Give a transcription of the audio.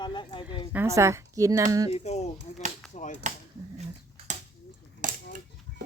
อ่ะซะกินอัน สี่โตมันก็ซอย.